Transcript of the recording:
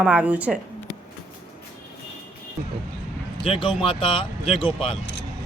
આવ્યું છે. જય ગૌ માતા, જય ગોપાલ.